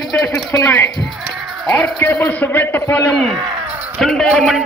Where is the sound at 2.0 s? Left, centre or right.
Left.